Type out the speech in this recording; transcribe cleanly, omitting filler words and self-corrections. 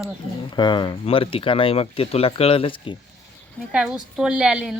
हां, मरती का नाही मग ते तुला कळलंच की. मी काय ऊस तोडले आली.